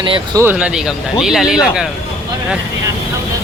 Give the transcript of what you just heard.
અને એક શૂઝ નથી ગમતા, લીલા લીલા કલર.